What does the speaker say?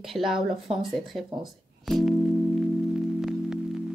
كحلة ولا foncé، très foncé.